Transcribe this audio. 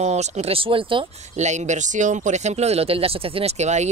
Resuelto la inversión, por ejemplo, del hotel de asociaciones que va a ir.